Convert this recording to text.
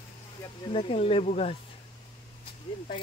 দেখেন লেবু গাছ।